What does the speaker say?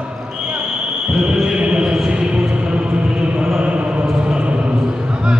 Предупреждение бойцу синий пояс, второй предел ковра, либо бойцу красный пояс.